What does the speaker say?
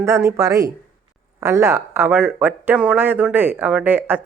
എന്താ നീ പറയ്. അല്ല, അവൾ ഒറ്റ മോളായതുകൊണ്ട് അവളുടെ.